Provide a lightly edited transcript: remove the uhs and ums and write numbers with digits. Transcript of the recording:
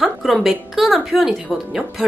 그런 매끈한 표현이 되거든요.